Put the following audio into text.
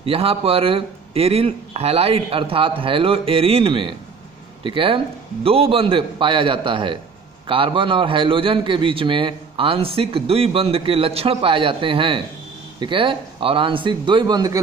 यहाँ पर aryl halide अर्थात हैलो एरीन में, ठीक है, दो बंध पाया जाता है। कार्बन और हैलोजन के बीच में आंशिक द्विबंध के लक्षण पाए जाते हैं, ठीक है, और आंशिक द्विबंध के